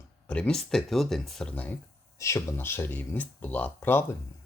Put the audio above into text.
Перемістити один сірник, щоб наша рівність була правильною.